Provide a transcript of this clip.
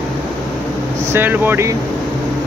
Cell body.